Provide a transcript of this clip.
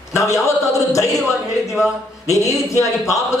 ನಾವು ಯಾವತ್ತಾದ್ರೂ ಧೈರ್ಯವಾಗಿ ಹೇಳಿದ್ದೀವಾ, ನೀನು ಈ ರೀತಿಯಾಗಿ ಪಾಪದ